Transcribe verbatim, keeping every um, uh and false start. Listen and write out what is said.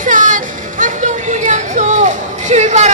합동훈련소 출발.